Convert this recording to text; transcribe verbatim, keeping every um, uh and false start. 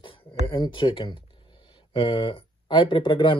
And checking. Uh, I pre-program.